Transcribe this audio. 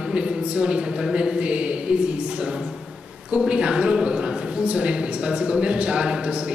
Alcune funzioni che attualmente esistono, complicandolo poi con altre funzioni, alcuni spazi commerciali piuttosto che